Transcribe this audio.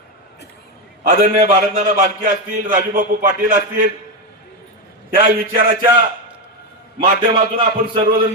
आदरणीय भारतनाना भालके असतील, राजूबापू पाटील असतील, त्या विचाराच्या माध्यमातून आपण सर्वजण.